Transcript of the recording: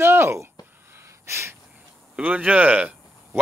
No.